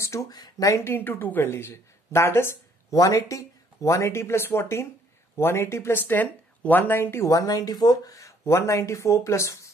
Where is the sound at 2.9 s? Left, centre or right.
Left.